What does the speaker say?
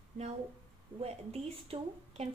Now these two can